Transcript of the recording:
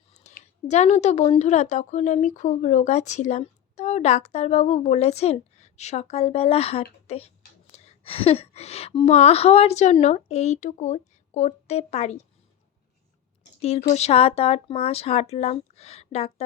জানো তো বন্ধুরা, তখন আমি খুব রোগা ছিলাম, তাও ডাক্তারবাবু বলেছেন সকালবেলা হাঁটতে। মা হওয়ার জন্য এইটুকু করতে পারি। দীর্ঘ 7-8 মাস হাঁটলাম। ডাক্তার।